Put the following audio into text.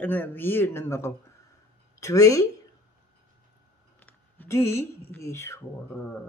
En dan hebben we hier nummer 2. Die is voor.